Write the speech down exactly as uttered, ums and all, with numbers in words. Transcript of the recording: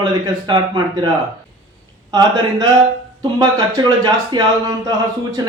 Start ಮಾಡ್ತೀರಾ. ಆದ್ದರಿಂದ ತುಂಬಾ ಖರ್ಚುಗಳು ಜಾಸ್ತಿ ಆಗುವಂತಹ ಸೂಚನೆ.